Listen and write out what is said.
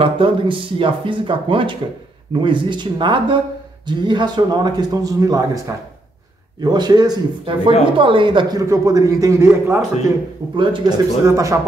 Tratando em si a física quântica, não existe nada de irracional na questão dos milagres, cara. Eu achei assim, foi muito além daquilo que eu poderia entender, é claro, porque o Plantinga você precisa taxar.